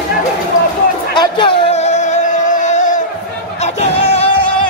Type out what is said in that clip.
Ajay! Ajay!